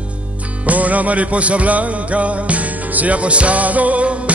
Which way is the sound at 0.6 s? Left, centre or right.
Right.